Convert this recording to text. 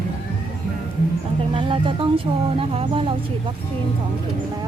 หลังจากนั้นเราจะต้องโชว์นะคะว่าเราฉีดวัคซีน2เข็มแล้ว